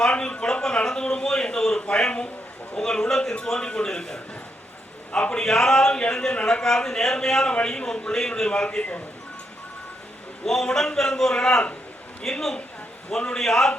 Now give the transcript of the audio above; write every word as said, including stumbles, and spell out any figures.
வாழ்வில் குழப்பம் நடந்து விடுமோ என்ற ஒரு பயமும் உங்கள் உள்ளத்தில் தோன்றிக் கொண்டிருக்கிறது. அப்படி யாராலும் இடைஞ்சல் நடக்காது. நேர்மையான வழியில் உன் பிள்ளைகளுடைய வாழ்க்கை தொடரும். உன் உடன் பிறந்தவர்களால் இன்னும் உன்னுடைய.